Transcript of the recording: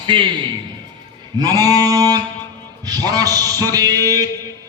Nam Saraswati.